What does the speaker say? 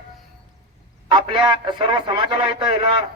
आपल्या सर्व समाजाला इथं येणं.